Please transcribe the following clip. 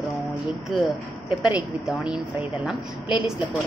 அப்புறம் egg pepper egg with onion fry, இதெல்லாம் ப்ளேலிஸ்ட்டில் போடுறேன்.